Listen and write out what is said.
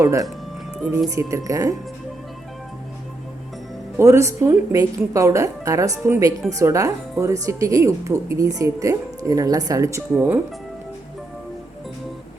Powder இதையும் சேர்த்துருக்கேன். ஒரு spoon baking powder, அரை spoon baking soda, ஒரு சிட்டிகை உப்பு இதையும் சேர்த்து இது நல்லா சலிச்சுக்குவோம்.